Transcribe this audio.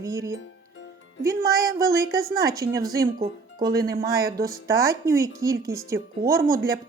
Він має велике значення взимку, коли немає достатньої кількості корму для.